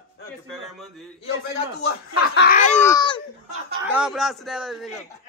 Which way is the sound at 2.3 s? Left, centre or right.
Left.